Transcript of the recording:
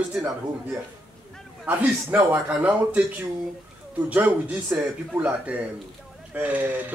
Wasting at home here. At least now I can now take you to join with these people at.